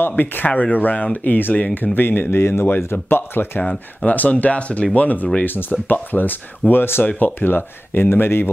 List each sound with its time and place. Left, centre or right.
0.1 s speech: left
2.0 s speech: left
4.0 s speech: left
7.1 s speech: left
7.3 s speech: left